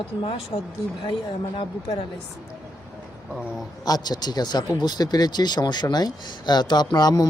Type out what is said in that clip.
মা, সৎ দুই ভাই আর আমার আব্বু প্যারালাইজ। ও আচ্ছা, ঠিক আছে আপু, বুঝতে পেরেছি, সমস্যা নাই। তো আপনার আম্মু।